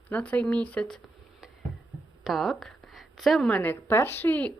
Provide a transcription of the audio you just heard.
На цей місяць. Так, це в мене перший.